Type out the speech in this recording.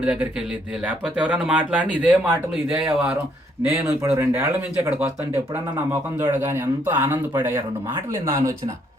దగ్గరికి వెళ్ళిద్ది, లేకపోతే ఎవరన్నా మాట్లాడి ఇదే మాటలు ఇదే వారం. నేను ఇప్పుడు 2 ఏళ్ల నుంచి ఇక్కడికి వస్తుంటే ఎప్పుడన్నా నా ముఖం చూడగానే ఎంతో ఆనందపడయ్యా, 2 మాటలు ఇందా అని వచ్చిన.